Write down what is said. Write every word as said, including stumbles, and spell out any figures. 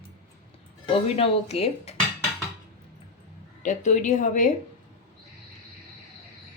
অভিনব কেক। এটা তৈরি হবে।